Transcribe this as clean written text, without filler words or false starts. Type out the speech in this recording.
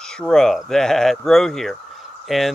shrub that grow here. And